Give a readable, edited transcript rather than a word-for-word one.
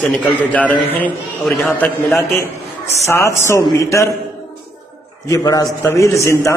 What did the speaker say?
से निकलते जा रहे हैं और यहाँ तक मिला के 700 मीटर ये बड़ा तवील ज़िंदान।